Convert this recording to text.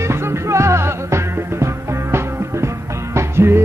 Some drugs.